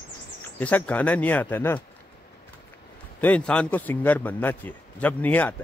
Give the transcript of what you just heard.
जैसा गाना नहीं आता ना तो इंसान को सिंगर बनना चाहिए, जब नहीं आता।